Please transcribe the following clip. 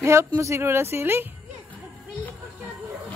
Help mo si Lola Sili? Yes, nagbili ko siya.